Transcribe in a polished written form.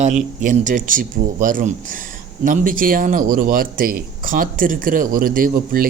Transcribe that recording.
என் ரட்சிப்பு வரும். நம்பிக்கையான ஒரு வார்த்தை. காத்திருக்கிற ஒரு தெய்வ பிள்ளை.